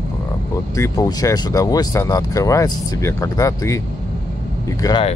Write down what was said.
Ты получаешь удовольствие, она открывается тебе, когда ты играешь.